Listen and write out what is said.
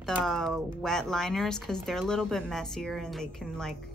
The wet liners because they're a little bit messier and they can like